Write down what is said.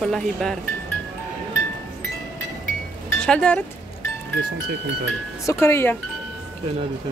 الله يبارك. شحال دارت؟ 250 هذا. سكريه. كاين هذه.